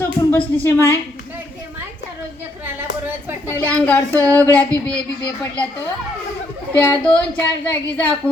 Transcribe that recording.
झोपून बसली शे माय? काय ते माय, चार रोज लेकराला बरंच वाटलं, अंगावर सगळ्या बिबे बिबे पडल्या तर त्या दोन चार जागी.